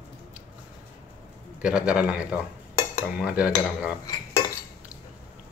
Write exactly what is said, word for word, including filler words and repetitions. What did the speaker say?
Tira-tira lang ito. Pag mga tira-tira masarap.